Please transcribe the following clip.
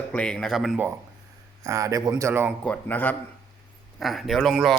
เพลงนะครับ มันบอก เดี๋ยวผมจะลองกดนะครับ เดี๋ยวลอง